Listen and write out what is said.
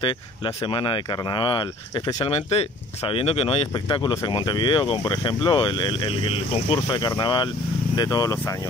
La semana de carnaval, especialmente sabiendo que no hay espectáculos en Montevideo, como por ejemplo el concurso de carnaval de todos los años.